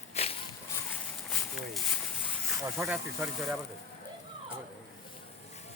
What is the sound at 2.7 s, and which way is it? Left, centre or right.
Speech, centre.